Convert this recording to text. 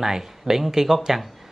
Này đến cái gót chân.